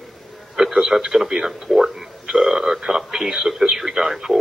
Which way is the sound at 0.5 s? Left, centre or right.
Right.